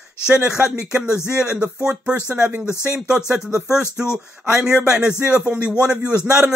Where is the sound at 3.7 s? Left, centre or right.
Centre.